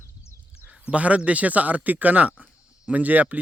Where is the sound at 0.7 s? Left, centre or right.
Right.